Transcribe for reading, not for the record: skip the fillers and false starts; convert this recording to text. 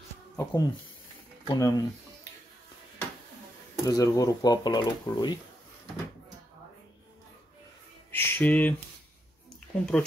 Acum punem rezervorul cu apă la locul lui și cum